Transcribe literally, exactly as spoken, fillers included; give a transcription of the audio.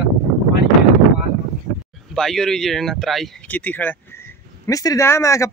पानी भाई होर भी जेह्ड़े ना तराई कीती खड़े मिस्त्री दा। मैं।